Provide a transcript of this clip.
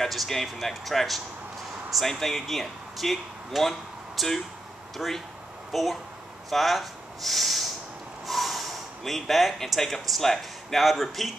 I just gained from that contraction. Same thing again. Kick, 1, 2, 3, 4, 5. Lean back and take up the slack. Now I'd repeat